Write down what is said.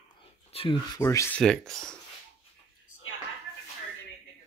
246.